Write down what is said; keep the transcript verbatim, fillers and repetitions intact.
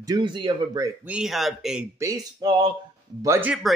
Doozy of a break. We have a baseball budget break.